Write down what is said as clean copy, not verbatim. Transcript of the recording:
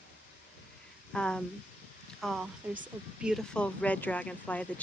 Oh, there's a beautiful red dragonfly, the